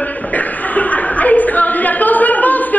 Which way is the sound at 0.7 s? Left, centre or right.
Left.